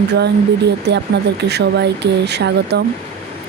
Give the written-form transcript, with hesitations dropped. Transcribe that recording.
Drawing ভিডিওতে আপনাদেরকে সবাইকে স্বাগতম।